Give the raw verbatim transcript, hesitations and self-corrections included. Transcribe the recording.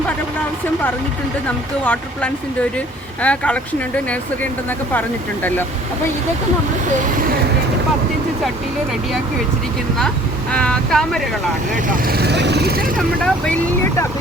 പല പ്രാവശ്യം പറഞ്ഞിട്ടുണ്ട്, നമുക്ക് വാട്ടർ പ്ലാന്റ്സിന്റെ ഒരു കളക്ഷൻ ഉണ്ട്, നഴ്സറി ഉണ്ടെന്നൊക്കെ പറഞ്ഞിട്ടുണ്ടല്ലോ. അപ്പോൾ ഇതൊക്കെ നമ്മൾ സെയിലിന് വേണ്ടിയിട്ട് പത്തിഞ്ച് ചട്ടിയിൽ റെഡിയാക്കി വെച്ചിരിക്കുന്ന ആ, താമരകളാണ് കേട്ടോ. അപ്പോൾ ഇത് നമ്മുടെ വലിയ.